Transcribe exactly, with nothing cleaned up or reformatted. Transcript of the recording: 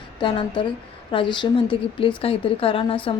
त्यानंतर राजश्री म्हणते की प्लीज काहीतरी करा ना, सम.